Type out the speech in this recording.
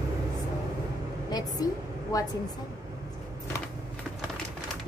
So, let's see what's inside.